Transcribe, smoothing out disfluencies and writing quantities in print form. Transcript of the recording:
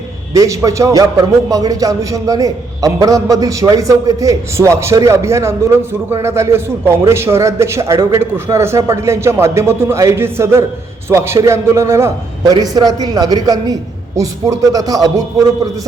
देश बचाव या प्रमुख मागणीच्या अनुषंगाने अंबरनाथमधील शिवाई चौक येथे स्वाक्षरी अभियान आंदोलन सुरू करण्यात आले असून काँग्रेस शहराध्यक्ष ॲडव्होकेट कृष्णा रसाळ पाटील यांच्या माध्यमातून आयोजित सदर स्वाक्षरी आंदोलनाला परिसरातील नागरिकांनी उत्स्फूर्त तथा अभूतपूर्व प्रतिसाद.